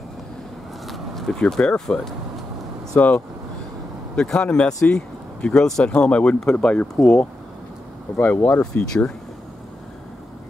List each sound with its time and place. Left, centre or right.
0.8 s a sound: centre
2.9 s speech: left
4.1 s speech: centre
8.2 s speech: left